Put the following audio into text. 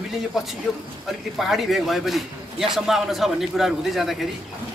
हामीले यो पछि यो अलिकति पहाडी भेग भए पनि यहाँ सम्भावना छ भन्ने कुराहरू हुँदै जाँदाखेरि।